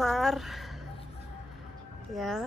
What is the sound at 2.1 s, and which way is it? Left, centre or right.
Speech, centre.